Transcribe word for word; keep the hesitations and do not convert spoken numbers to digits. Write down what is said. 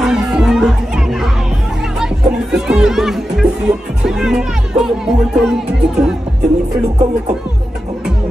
Come off the school, then you see up to you know, where you bored, you can, you need to look up.